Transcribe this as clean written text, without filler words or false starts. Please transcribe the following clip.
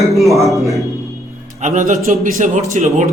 কোনো হাত নেই। আপনাদের 24-এ ভোট ছিল, ভোট।